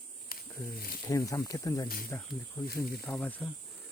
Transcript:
그 대형 삼 캤던 자리입니다. 근데 거기서 이제 나와서.